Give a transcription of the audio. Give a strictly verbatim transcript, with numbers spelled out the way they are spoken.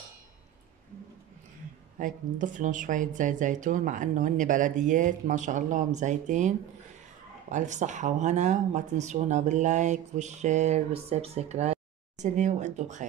هيك بنضيف لهم شوية زيت زيتون، مع انه هن بلديات ما شاء الله مزيتين. وألف صحة وهنا، وما تنسونا بال like وال share وال subscribe. سنة وأنتم بخير.